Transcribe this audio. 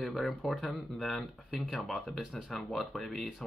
Very important than thinking about the business and what maybe some